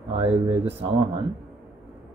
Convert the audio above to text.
ආයුර්වේද සමහන්.